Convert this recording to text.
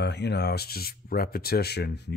You know, it's just repetition.